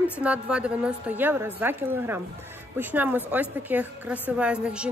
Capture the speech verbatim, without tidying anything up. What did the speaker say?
Ціна два дев'яносто євро за кілограм. Почнемо з ось таких красивезних жінок.